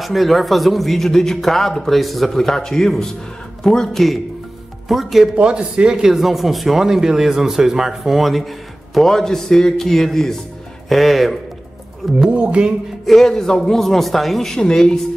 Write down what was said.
Acho melhor fazer um vídeo dedicado para esses aplicativos. Por quê? Porque pode ser que eles não funcionem beleza no seu smartphone, pode ser que eles buguem, eles alguns vão estar em chinês.